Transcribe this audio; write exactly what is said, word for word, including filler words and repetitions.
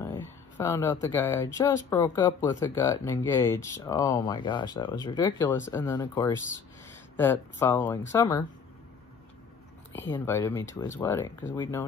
I found out the guy I just broke up with had gotten engaged. Oh my gosh, that was ridiculous. And then, of course, that following summer, he invited me to his wedding because we'd known